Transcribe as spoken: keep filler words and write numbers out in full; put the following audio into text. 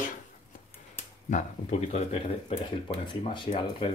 Nada, un poquito de perejil por encima, así alrededor.